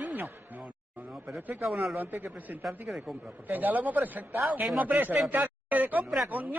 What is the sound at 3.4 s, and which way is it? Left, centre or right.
Speech, right.